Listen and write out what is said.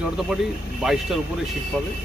জনতা party 22টার উপরে seat পাবে।